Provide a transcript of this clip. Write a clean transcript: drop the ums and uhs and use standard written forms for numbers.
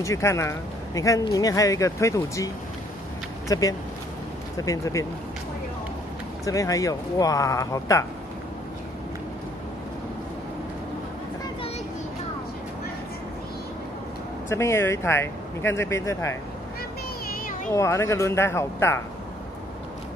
去看啊！你看里面还有一个推土机，这边，这边，这边，这边还有，哇，好大！这个是几号？这边也有一台，你看这边这台，那边也有一。哇，那个轮胎好大。